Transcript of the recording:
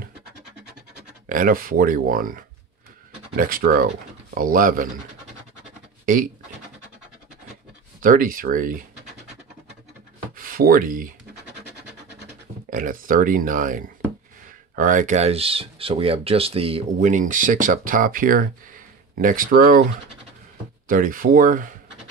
And a 41. Next row, 11, 8, 33, 40, and a 39. All right, guys, so we have just the winning 6 up top here. Next row, 34,